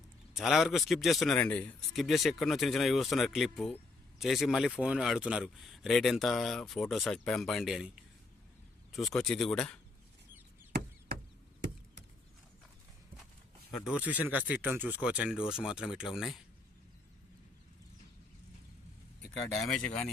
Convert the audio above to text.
చాలా వరకు స్కిప్ చేస్తున్నారండి. స్కిప్ చేసి ఎక్కడో చిన్న చిన్న చూస్తున్నారు, క్లిప్ చేసి మళ్ళీ ఫోన్ అడుగుతున్నారు, రేట్ ఎంత, ఫొటోస్ పంపండి అని. చూసుకోవచ్చు ఇది కూడా. డోర్స్ విషయానికి వస్తే ఇట్లా చూసుకోవచ్చండి. డోర్స్ మాత్రం ఇట్లా ఉన్నాయి. ఇక్కడ డ్యామేజ్ కానీ.